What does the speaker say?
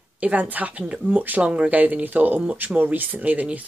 Events happened much longer ago than you thought, or much more recently than you